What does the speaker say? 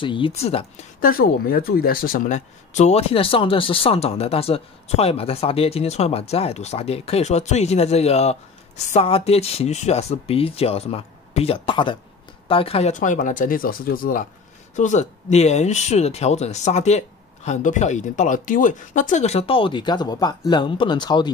是一致的。但是我们要注意的是什么呢？昨天的上证是上涨的，但是创业板在杀跌，今天创业板再度杀跌，可以说最近的这个杀跌情绪啊是比较什么比较大的。大家看一下创业板的整体走势就知道了，是不是连续的调整杀跌，很多票已经到了低位。那这个时候到底该怎么办？能不能抄底？